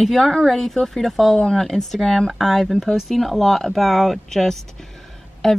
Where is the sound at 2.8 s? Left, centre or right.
Centre.